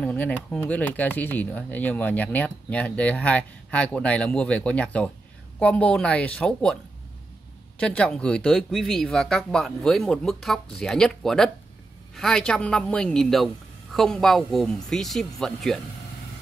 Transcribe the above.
Còn cái này không biết là ca sĩ gì nữa, nhưng mà nhạc nét nha. Đây hai cuộn này là mua về có nhạc rồi. Combo này 6 cuộn. Trân trọng gửi tới quý vị và các bạn với một mức thóc rẻ nhất của đất, 250.000 đồng, không bao gồm phí ship vận chuyển.